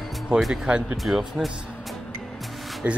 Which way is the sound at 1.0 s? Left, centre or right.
Centre.